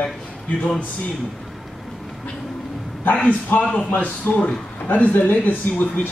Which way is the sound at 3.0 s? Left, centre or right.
Left.